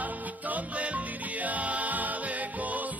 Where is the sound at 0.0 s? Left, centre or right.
Right.